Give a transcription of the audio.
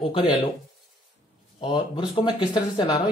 ओकर येलो, और ब्रश को मैं किस तरह से चला रहा हूँ।